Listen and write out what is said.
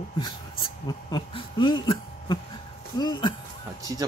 응? 응? 아, 진짜.